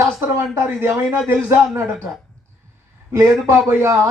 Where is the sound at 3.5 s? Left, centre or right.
Right.